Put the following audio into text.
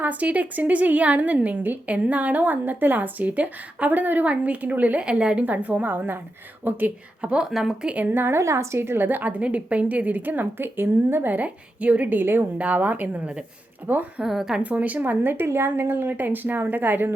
Last date extend ചെയ്യുകയാണെന്നുണ്ടെങ്കിൽ എന്നാണോ അന്നത്തെ ലാസ്റ്റ് ഡേറ്റ്, അവിടെ നിന്ന് ഒരു 1 വീക്കിന്റെ ഉള്ളിൽ എല്ലാവരും കൺഫേം ആവുന്നതാണ്. ഓക്കെ, അപ്പോൾ നമുക്ക് എന്നാണോ ലാസ്റ്റ് ഡേറ്റ് ഉള്ളത് അതിനെ ഡിപ്പെൻഡ് ചെയ്തിരിക്കും നമുക്ക് എന്ന് വരെ ഈ ഒരു ഡിലേ ഉണ്ടാവാം എന്നുള്ളത്. അപ്പോൾ കൺഫർമേഷൻ വന്നിട്ടില്ല എന്നുണ്ടെങ്കിൽ നിങ്ങൾ ടെൻഷൻ ആവേണ്ട കാര്യമൊന്നും.